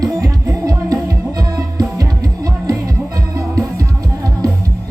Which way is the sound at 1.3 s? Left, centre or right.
Right.